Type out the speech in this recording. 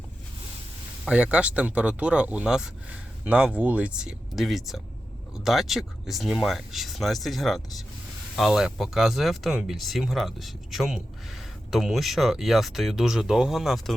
А яка ж температура у нас на вулиці? Дивіться, датчик знімає 16 градусів, але показує автомобіль 7 градусів. Чому? Тому що я стою дуже довго на автомобілі.